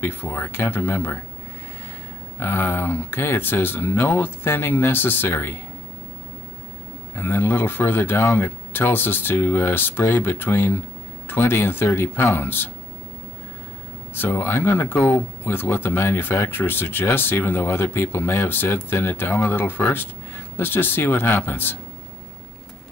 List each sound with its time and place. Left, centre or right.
0.0 s speech: left
2.4 s speech: left
7.2 s speech: left
14.1 s speech: left